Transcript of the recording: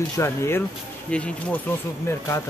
De Janeiro. E a gente mostrou um supermercado.